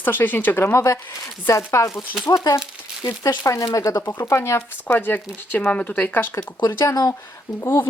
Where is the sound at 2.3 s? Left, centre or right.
Left.